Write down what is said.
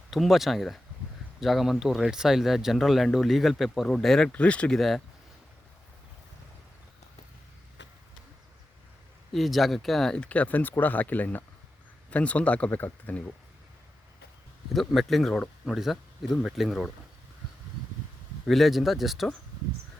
ತುಂಬ ಚೆನ್ನಾಗಿದೆ ಜಾಗ ಅಂತೂ. ರೆಡ್ ಸಾಯಿಲ್ ಇದೆ, general land, legal paper, direct ರಿಜಿಸ್ಟ್ರಿಗಿದೆ. ಈ ಜಾಗಕ್ಕೆ ಇದಕ್ಕೆ ಫೆನ್ಸ್ ಕೂಡ ಹಾಕಿಲ್ಲ ಇನ್ನು. ಫೆನ್ಸ್ ಒಂದು ಹಾಕೋಬೇಕಾಗ್ತದೆ ನೀವು. ಇದು ಮೆಟ್ಲಿಂಗ್ ರೋಡು ನೋಡಿ ಸರ್, ಇದು ಮೆಟ್ಲಿಂಗ್ ರೋಡು. ವಿಲೇಜಿಂದ ಜಸ್ಟು.